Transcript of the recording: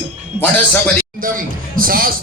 வடசபரிந்தம்.